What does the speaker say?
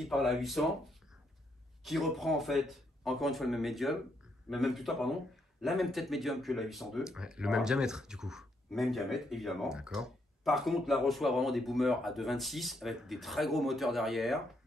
Par la 800, qui reprend en fait, encore une fois le même médium, mais même plus tard, pardon, la même tête médium que la 802. Ouais, le même diamètre du coup. Même diamètre, évidemment. D'accord. Par contre, là, reçoit vraiment des boomers à 2,26 avec des très gros moteurs derrière.